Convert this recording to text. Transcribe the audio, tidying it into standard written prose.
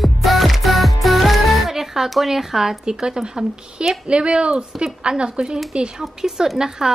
สวัสดีค่ะโก้นี่ค่ะจีก็จะทำคลิปรีวิว10 อันดับสกุชชี่ที่จีชอบที่สุดนะคะ